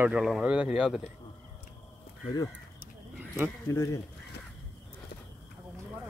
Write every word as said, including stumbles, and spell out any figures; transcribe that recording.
അവിടെയുള്ളത് മഴ പെയ്താൽ ശരിയാകത്തില്ലേ? വരുമോ? ഇങ്ങോട്ട് വരികയല്ലേ?